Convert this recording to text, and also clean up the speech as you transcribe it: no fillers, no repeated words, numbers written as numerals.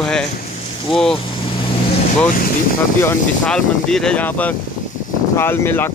है वो बहुत ही भव्य और विशाल मंदिर है, जहाँ पर साल में लाखों।